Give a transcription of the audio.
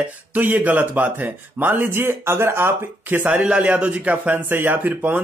तो ये गलत बात है। मान लीजिए अगर आप खेसारी लाल यादव जी का फैंस है या फिर पवन।